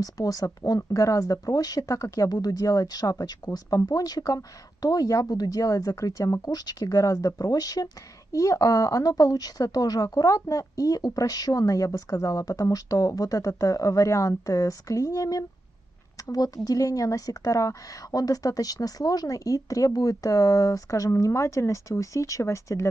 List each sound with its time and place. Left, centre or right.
0.0 s speech: left
2.4 s speech: left
6.4 s speech: left